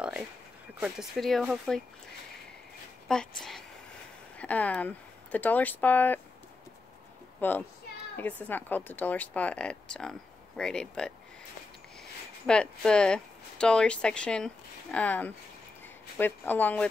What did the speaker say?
I record this video, hopefully. But the dollar spot, well, I guess it's not called the dollar spot at Rite Aid, but the dollar section, along with